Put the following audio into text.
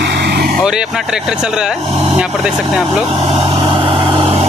और ये अपना ट्रैक्टर चल रहा है, यहाँ पर देख सकते हैं आप लोग।